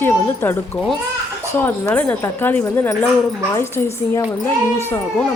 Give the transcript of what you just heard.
வந்து தடுக்கும். ஸோ அதனால இந்த தக்காளி வந்து நல்ல ஒரு மாய்ஸ்சரைசிங்காக வந்து யூஸ் ஆகும்.